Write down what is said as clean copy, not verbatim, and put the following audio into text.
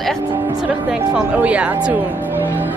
Echt terugdenkt van, oh ja, toen.